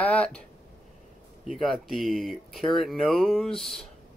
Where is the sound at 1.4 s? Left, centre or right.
Centre.